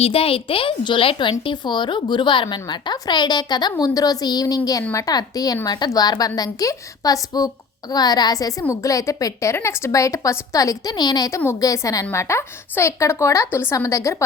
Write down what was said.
ఇదైతే జూలై 24 గురువారం అనమాట. ఫ్రైడే కదా, ముందు రోజు ఈవినింగే అనమాట. అత్తయ్య అనమాట ద్వారబంధంకి పసుపు రాసేసి ముగ్గులు అయితే పెట్టారు. నెక్స్ట్ బయట పసుపు తలిగితే నేనైతే ముగ్గు వేసాను అనమాట. సో ఇక్కడ కూడా తులసమ్మ దగ్గర.